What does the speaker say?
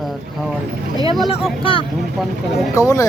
খাওয়ার এ বলে ওক্কা। ধূমপান করে। ওক্কা বলে।